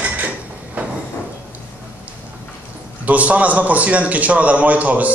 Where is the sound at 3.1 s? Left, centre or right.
Right.